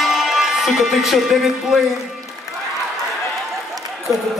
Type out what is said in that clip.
Сука, ты чё, Дэвид Блейн? Как это?